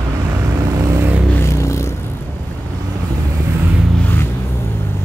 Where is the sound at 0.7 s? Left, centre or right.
Right.